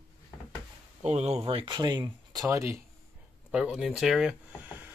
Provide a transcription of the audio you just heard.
All in all, very clean, tidy boat on the interior.